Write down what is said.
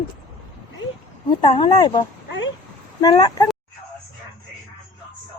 มือตาเฮาไล่บ่ นั่นละทั้ง